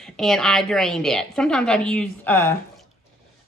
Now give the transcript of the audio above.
And I drained it. Sometimes I've used